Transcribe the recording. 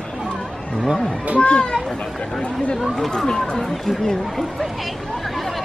Wow.